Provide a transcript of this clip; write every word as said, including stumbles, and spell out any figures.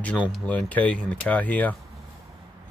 Original learn key in the car here.